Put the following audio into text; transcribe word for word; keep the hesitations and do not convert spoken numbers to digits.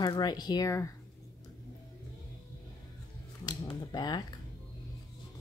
Card right here on the back.